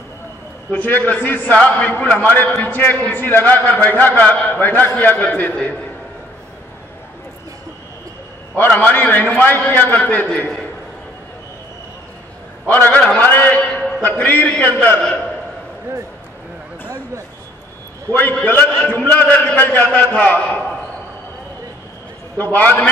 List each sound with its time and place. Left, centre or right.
0.7 s a man's voice: left
8.5 s a man's voice: left
12.6 s a man's voice: left
18.1 s a man's voice: left
22.4 s a man's voice: left